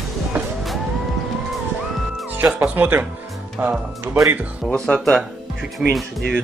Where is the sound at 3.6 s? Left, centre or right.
Right.